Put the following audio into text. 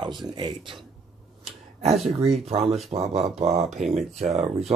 2008. As agreed, promised, blah, blah, blah, payments.